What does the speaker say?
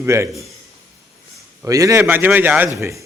আর কি। ওই জন্যে মাঝে মাঝে আসবে।